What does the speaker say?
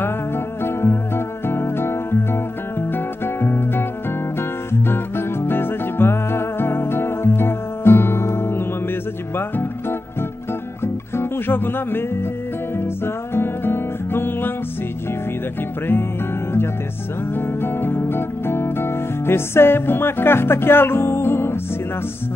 Mesa de bar, numa mesa de bar, um jogo na mesa, num lance de vida que prende atenção. Recebo uma carta que alucinação.